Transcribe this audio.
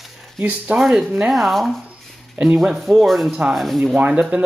You started now, and you went forward in time, and you wind up in the